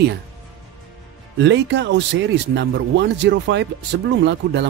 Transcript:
Leica O Series number 105 sebelum laku dalam